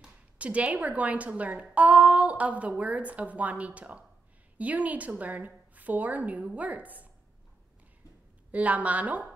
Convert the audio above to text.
Today we're going to learn all of the words of Juanito. You need to learn 4 new words. La mano.